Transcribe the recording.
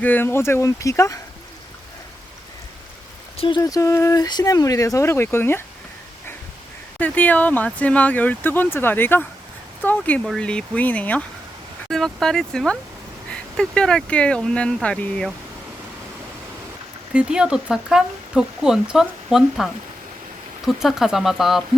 지금 어제 온 비가 줄줄줄 시냇물이 돼서 흐르고 있거든요. 드디어 마지막 12번째 다리가 저기 멀리 보이네요. 마지막 다리지만 특별할 게 없는 다리예요. 드디어 도착한 덕구온천 원탕. 도착하자마자.